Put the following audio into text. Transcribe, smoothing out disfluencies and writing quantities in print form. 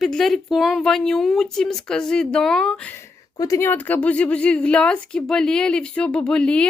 Під ларьком вонючим, скажи, да? Котенятка, бузі-бузі, глазки болели, все болело.